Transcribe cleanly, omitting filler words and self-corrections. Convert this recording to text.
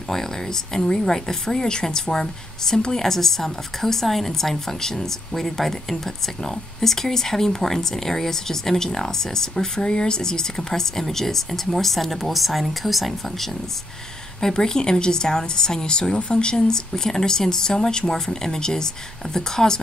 Euler's and rewrite the Fourier transform simply as a sum of cosine and sine functions weighted by the input signal. This carries heavy importance in areas such as image analysis, where Fourier's is used to compress images into more sendable sine and cosine functions. By breaking images down into sinusoidal functions, we can understand so much more from images of the cosmos.